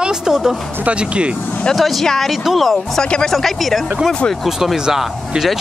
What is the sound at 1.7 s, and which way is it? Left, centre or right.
Speech, centre.